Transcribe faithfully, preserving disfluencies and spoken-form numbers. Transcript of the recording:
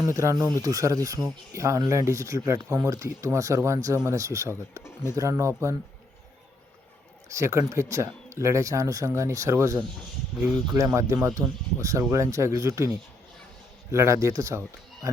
मित्रांनो, मी तुषार देशमुख या online digital प्लॅटफॉर्मवरती तुम्हा सर्वांचं मनस्वी स्वागत. मित्रांनो, आपण सेकंड फेजच्या लढ्याच्या अनुषंगाने सर्वजण वेगवेगळ्या माध्यमातून व सगळ्यांच्या एकजुटीने लढा देतच आहोत. आणि.